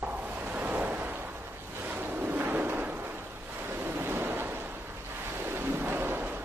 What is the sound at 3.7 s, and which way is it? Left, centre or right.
Waves, right.